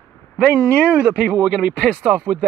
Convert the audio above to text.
They knew that people were going to be pissed off with